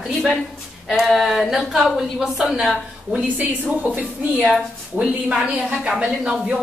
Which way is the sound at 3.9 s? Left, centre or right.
Right.